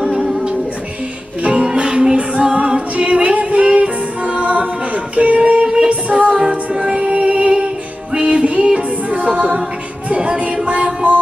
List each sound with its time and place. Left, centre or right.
1.4 s music: right
4.2 s a capella: right
5.9 s music: right
10.0 s music: right